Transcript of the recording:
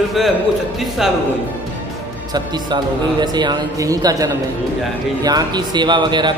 हमको 36 साल हो गई। 36 साल हो गई। वैसे यहाँ यहीं का जन्म है, यहाँ की सेवा वगैरह।